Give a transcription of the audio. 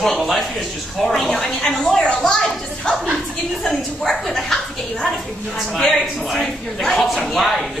Horrible. Life here is just horrible. I know. I mean, I'm a lawyer, a lie, but just help me to give me something to work with. I have to get you out of here. You know, I'm very concerned for your life. The cops are lying.